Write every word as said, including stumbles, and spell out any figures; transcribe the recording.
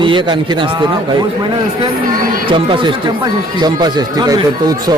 एक आणखीन असते ना काही? पौष महिन्यात असते. चंपाषष्ठी. चंपाषष्ठी. चंपाषष्ठी काहीतरी तो उत्सव.